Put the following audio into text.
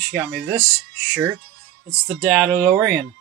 She got me this shirt. It's the Dadalorian.